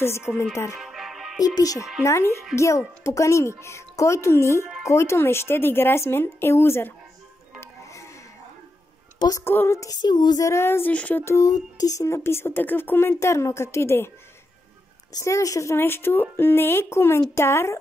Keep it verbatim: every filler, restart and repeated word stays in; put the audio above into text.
Този коментар. И пише: Нани, Гел, покани ми. Който ни, който не ще да играе с мен, е лузър. По-скоро ти си лузъра, защото ти си написал такъв коментар, но както и да е. Следващото нещо не е коментар.